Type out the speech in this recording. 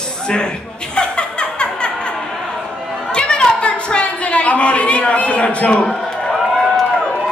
Sick. Give it up for Transit. Are you I'm out of here after that joke.